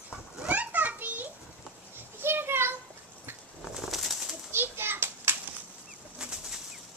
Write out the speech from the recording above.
Come on, puppy. Here, girl. Chiquita.